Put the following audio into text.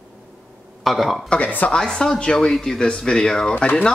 I'll go home. Okay, so I saw Joey do this video. I did not